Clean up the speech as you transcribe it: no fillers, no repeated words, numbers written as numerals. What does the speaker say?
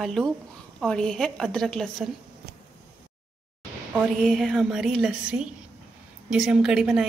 आलू और ये है अदरक लहसुन और ये है हमारी लस्सी जिसे हम कढ़ी बनाएंगे।